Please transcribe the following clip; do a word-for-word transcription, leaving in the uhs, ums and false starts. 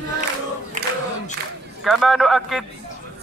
كما نؤكد.